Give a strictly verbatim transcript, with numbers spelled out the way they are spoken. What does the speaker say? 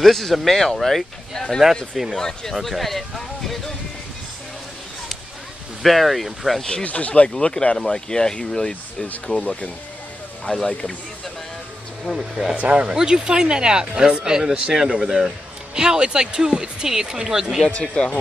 This is a male, right? Yeah. And that's a female. Gorgeous. Okay. Look at it. Oh. Very impressive. And she's just like looking at him like, yeah, he really is cool looking. I like him. It's a hermit crab. It's a hermit. Where'd you find that at? I'm, I'm in the sand over there. How? It's like two, it's teeny, it's coming towards me. You gotta take that home.